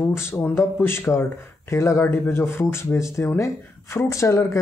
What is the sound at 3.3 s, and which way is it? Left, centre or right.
Speech, left.